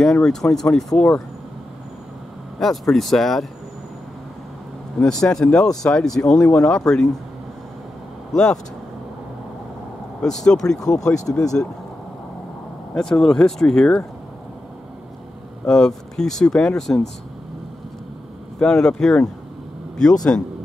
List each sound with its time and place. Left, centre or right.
0.0 s speech: centre
2.6 s speech: centre
5.0 s speech: centre
8.3 s speech: centre
10.2 s speech: centre
11.3 s speech: left
12.9 s speech: centre
15.6 s speech: centre
18.6 s speech: centre
20.3 s speech: centre